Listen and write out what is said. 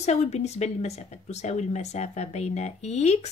تساوي بالنسبة للمسافة؟ تساوي المسافة بين X.